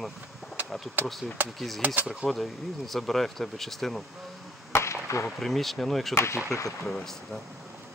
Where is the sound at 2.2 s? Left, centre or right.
Centre.